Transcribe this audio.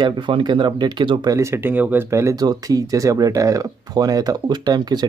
आपके फ़ोन के अंदर अपडेट की जो पहली सेटिंग है वो गाइस पहले जो थी, जैसे अपडेट आया फ़ोन आया था उस टाइम की।